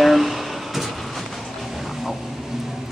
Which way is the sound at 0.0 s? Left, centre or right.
Centre.